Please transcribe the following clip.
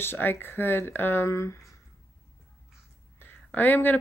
I could, I am going to